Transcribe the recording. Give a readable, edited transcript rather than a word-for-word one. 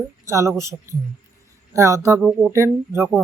চালক শক্তি। তাই অধ্যাপক ওটেন যখন